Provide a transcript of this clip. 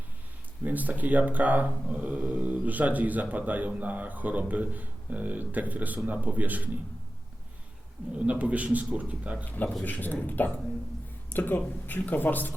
Więc takie jabłka rzadziej zapadają na choroby, te, które są na powierzchni. Na powierzchni skórki, tak? Na powierzchni skórki, tak. Tylko kilka warstw.